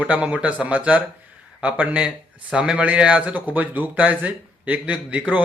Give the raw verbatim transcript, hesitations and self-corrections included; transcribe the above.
મોટામાં મોટા સમાચાર આપણને સામે મળી રહ્યા છે, તો ખૂબ જ દુઃખ થાય છે. એક એક દીકરો.